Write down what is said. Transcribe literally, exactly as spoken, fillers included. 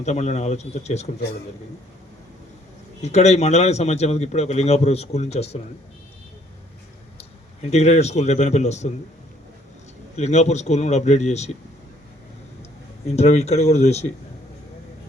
మండలాన్ని ఆలోచనతో చేసుకుంటూ రావడం జరిగింది. ఇక్కడ ఈ మండలానికి సంబంధించిన ఇప్పుడే ఒక లింగాపూర్ స్కూల్ నుంచి వస్తున్నాను. ఇంటిగ్రేటెడ్ స్కూల్ రెబ్బెనపల్లి వస్తుంది. లింగాపూర్ స్కూల్ను కూడా అప్డేట్ చేసి, ఇంటర్వ్యూ ఇక్కడ కూడా చేసి.